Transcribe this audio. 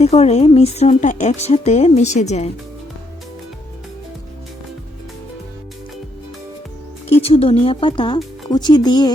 করে মিশ্রণটা একসাথে মিশে যায়। কিছু ধনিয়া পাতা কুচি দিয়ে।